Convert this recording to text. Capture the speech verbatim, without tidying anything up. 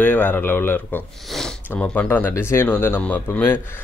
வேறு லெவலில் இருக்கும். நம்ம பண்ணுற அந்த டிசைன் வந்து நம்ம எப்பவுமே.